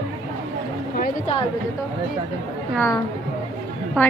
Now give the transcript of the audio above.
पानी तो चाल रहो तो। हाँ।